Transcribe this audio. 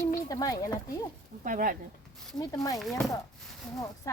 มีแต่ไม้อันน่ะติ มันไปบ่ได้จ้ะ มีแต่ไม้อิหยังก็หอก